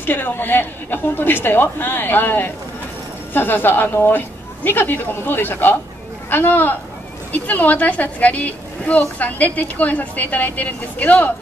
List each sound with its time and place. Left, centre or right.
0.0 s a woman's voice: left